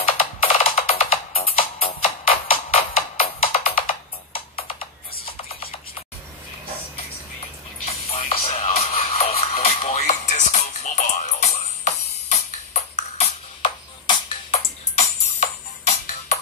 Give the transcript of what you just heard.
This is the electrifying sound of Boy Boy Disco Mobile.